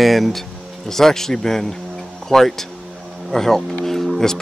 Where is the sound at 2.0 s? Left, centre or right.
Centre.